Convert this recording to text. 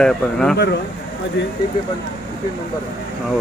Member ಮಾಜಿ. Member.